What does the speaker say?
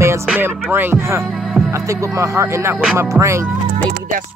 Man's membrane, huh? I think with my heart and not with my brain. Maybe that's